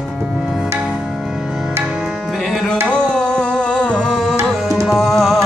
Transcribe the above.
मेरो।